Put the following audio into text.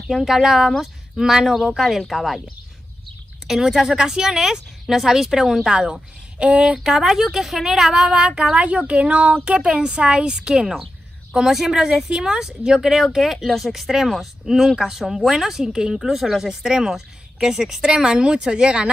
Que hablábamos, mano-boca del caballo. En muchas ocasiones nos habéis preguntado, caballo que genera baba, caballo que no, ¿qué pensáis que no? Como siempre os decimos, yo creo que los extremos nunca son buenos y que incluso los extremos que se extreman mucho llegan